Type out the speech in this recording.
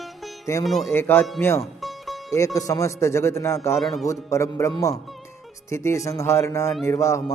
તેમનું એકાત્મ્ય એક સમસ્ત જગતના કારણભૂત પરબ્રહ્મ સ્થિતિ સંહારના નિર્વાહ.